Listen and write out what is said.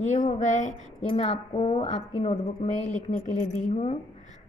ये हो गए, ये मैं आपको आपकी नोटबुक में लिखने के लिए दी हूँ।